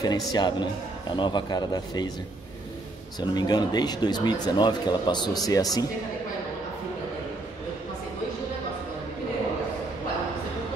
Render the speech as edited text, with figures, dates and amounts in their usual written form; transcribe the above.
Diferenciado, né? A nova cara da Fazer. Se eu não me engano, desde 2019 que ela passou a ser assim.